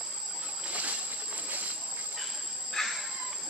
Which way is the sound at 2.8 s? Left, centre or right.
Centre.